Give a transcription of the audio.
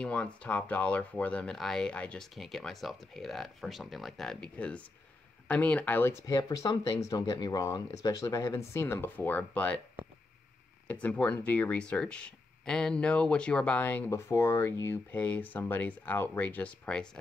Wants top dollar for them, and I just can't get myself to pay that for something like that because, I mean, I like to pay up for some things, don't get me wrong, especially if I haven't seen them before, but it's important to do your research and know what you are buying before you pay somebody's outrageous price.